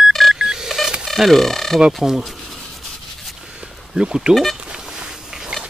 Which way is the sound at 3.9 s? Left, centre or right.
Right.